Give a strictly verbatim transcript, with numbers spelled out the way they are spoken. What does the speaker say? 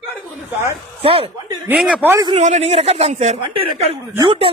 கொடுங்க sir. Sir, நீங்க police முதல்ல நீங்க ரெக்கார்ட் தாங்க சார். வண்டி ரெக்கார்டு கொடுங்க. You.